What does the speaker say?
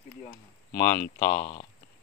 Mantap.